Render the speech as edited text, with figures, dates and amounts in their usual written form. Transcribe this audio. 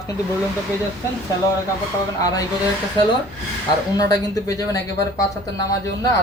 কিন্তু বোরলনটা পেয়ে যাচ্ছেন। সালোয়ারের কাপড়টা পাবেন 2.5 গজের একটা সালোয়ার, আর ওড়নাটা কিন্তু পেয়ে যাবেন একেবারে 5 হাতের নামাজি ওড়না।